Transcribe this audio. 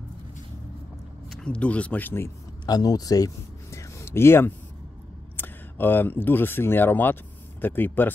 Дуже смачний. А ну цей. Є дуже сильний аромат, такий.